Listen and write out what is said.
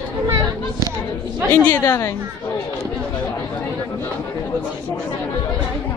Indie da rein.